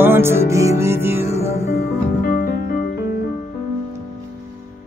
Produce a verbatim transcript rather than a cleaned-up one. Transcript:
Want to be with you.